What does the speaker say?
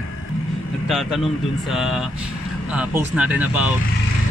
Nagtatanong dun sa post natin about